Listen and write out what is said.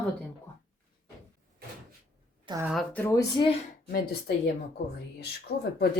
Годинку. Так, друзі, ми достаємо ковріжку. Ви подивіться.